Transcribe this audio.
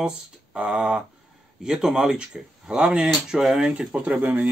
A je to maličké. Hlavne, čo ja viem, keď potrebujeme